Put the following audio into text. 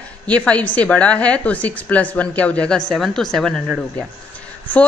ये 5 से बड़ा है तो 6 प्लस 1 क्या हो जाएगा 7, तो 700 हो गया। 4।